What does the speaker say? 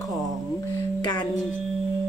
ของการ